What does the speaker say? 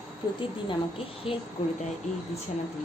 প্রতিদিন আমাকে হেল্প করে দেয় এই বিছানা।